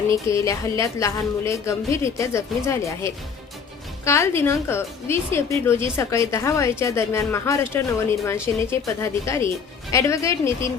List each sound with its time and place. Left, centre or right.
0.1 s a woman's voice: centre